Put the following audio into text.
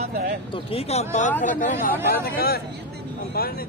तो ठीक है, अंपायर खड़ा करो ना। अंपायर ने कहा, अंपायर ने।